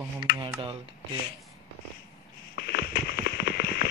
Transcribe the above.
हम यहाँ डाल देते हैं।